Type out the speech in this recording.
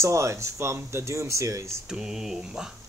Sarge from the Doom series. Doom.